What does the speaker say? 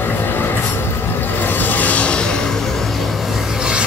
(no speech)